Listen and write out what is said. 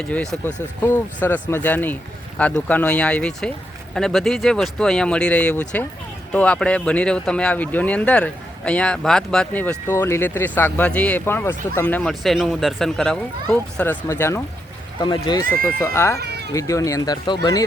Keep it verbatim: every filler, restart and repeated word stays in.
જોઈ શકો છો, ખૂબ સરસ મજાની આ દુકાનો અહીંયા આવી છે અને બધી જે વસ્તુ અહીંયા મળી રહી એવું છે. તો આપણે બની રહ્યું તમે આ વિડીયોની અંદર. અહીંયા ભાત ભાતની વસ્તુઓ, લીલીતરી શાકભાજી એ પણ વસ્તુ તમને મળશે, એનું હું દર્શન કરાવું. ખૂબ સરસ મજાનું તમે જોઈ શકો છો આ વિડીયોની અંદર. તો બની.